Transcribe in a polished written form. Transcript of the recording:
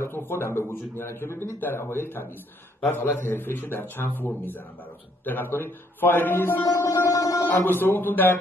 براتون خودم به وجود میارم که ببینید در اوایل طبیعی است. بعد حالت حرفه‌ایشو در چند فرم می‌ذارم براتون. دقت کنید، فای ریز، انگشت سومتون در.